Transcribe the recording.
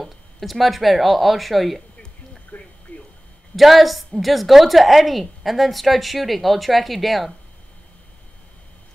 It's much better. I'll show you. Just go to any and then start shooting. I'll track you down.